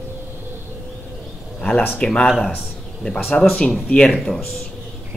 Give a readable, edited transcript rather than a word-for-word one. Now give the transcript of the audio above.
Alas quemadas de pasados inciertos.